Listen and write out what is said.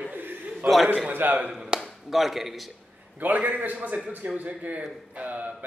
ગોળ કેરી. મજા આવે છે મને. ગોળ કેરી વિશે. ગોળ કેરી વિશે બસ એટલું જ કહેવું છે કે.